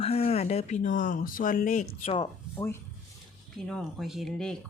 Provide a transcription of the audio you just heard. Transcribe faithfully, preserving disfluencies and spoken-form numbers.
ห้าเด้อพี่น้อง ส่วนเลขเจาะ โอ้ย พี่น้องคอยเห็นเลข